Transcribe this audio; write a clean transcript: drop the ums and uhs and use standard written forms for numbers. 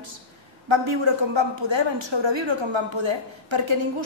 Van viure com van poder, van sobreviure com van poder, perquè ningú